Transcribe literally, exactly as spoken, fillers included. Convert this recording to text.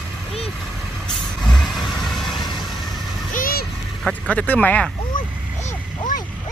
เขาเขาจะตื้มไหมอ่ะ อุ้ยอุ้ย